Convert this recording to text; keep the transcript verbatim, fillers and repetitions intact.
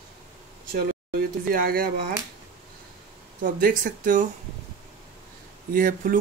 चलो ये तो आ गया बाहर। तो आप देख सकते हो ये है फ्लू।